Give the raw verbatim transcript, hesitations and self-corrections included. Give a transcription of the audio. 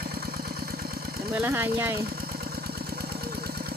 ในเมื่อละหายใหญ่